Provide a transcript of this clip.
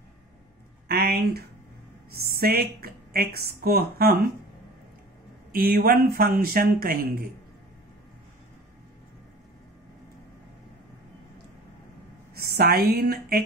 And sec x को हम even function कहेंगे। साइन।